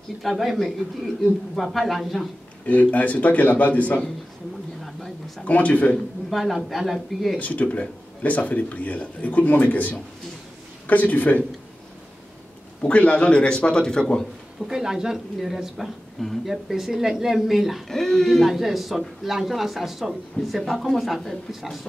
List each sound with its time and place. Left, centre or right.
0.2 s speech: centre
1.2 s speech: centre
2.6 s a man's voice: left
5.4 s speech: left
6.3 s speech: centre
7.3 s a man's voice: left
12.8 s speech: left
14.7 s a man's voice: centre
17.8 s speech: centre
18.5 s speech: centre